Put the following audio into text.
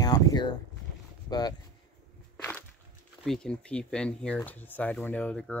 Out here, but we can peep in here to the side window of the